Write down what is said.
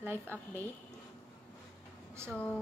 Life update. So,